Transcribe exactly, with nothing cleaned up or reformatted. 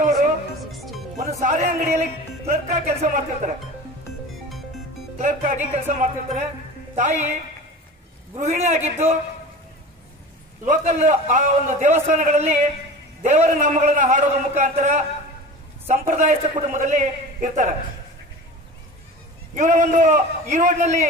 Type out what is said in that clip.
ಅವರು ಒಂದು ಸಾರಿ ಅಂಗಡಿಯಲ್ಲಿ ಕ್ಲರ್ಕ್ ಆಗಿ ಕೆಲಸ ಮಾಡ್ತಿರ್ತಾರೆ. ಕ್ಲರ್ಕ್ ಆಗಿ ಕೆಲಸ ಮಾಡ್ತಿರ್ತಾರೆ. ತಾಯಿ ಗೃಹಿಣಿ ಆಗಿದ್ದು ಲೋಕಲ್ ಆ ಒಂದು ದೇವಸ್ಥಾನಗಳಲ್ಲಿ ದೇವರ ನಾಮಗಳನ್ನ ಹಾಡೋದ್ರ ಮುಖಾಂತರ ಸಂಪ್ರದಾಯಸ್ಥ ಕುಟುಂಬದಲ್ಲಿ ಇರ್ತಾರೆ. ಇವರ ಒಂದು ಈ ರೋಡ್ನಲ್ಲಿ.